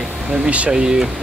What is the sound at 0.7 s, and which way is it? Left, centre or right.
Speech, centre.